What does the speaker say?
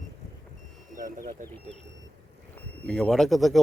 அந்த தட்டிட்டு இருக்கு. நீங்கள் வடக்கு தெற்க.